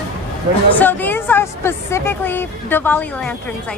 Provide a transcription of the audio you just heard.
So these are specifically Diwali lanterns, I